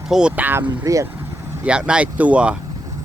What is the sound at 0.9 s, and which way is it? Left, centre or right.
Speech, right.